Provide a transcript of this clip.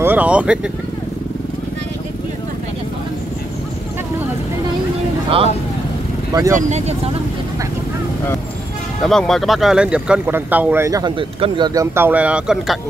Rồi. Hả? Bao nhiêu? Dạ vâng, mời các bác lên điểm cân của thằng tàu này nhá. Thằng cân điểm tàu này là cân cạnh.